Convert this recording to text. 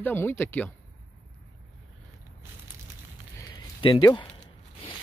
Dá muito aqui, ó. Entendeu?